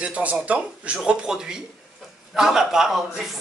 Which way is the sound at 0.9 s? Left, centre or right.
Centre.